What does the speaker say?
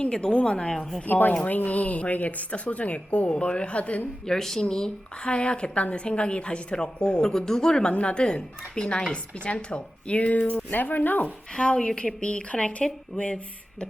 게 너무 많아요. 그래서 이번 여행이 저에게 진짜 소중했고 뭘 하든 열심히 해야겠다는 생각이 다시 들었고, 그리고 누구를 만나든 be nice, be gentle. You never know how you could be connected with the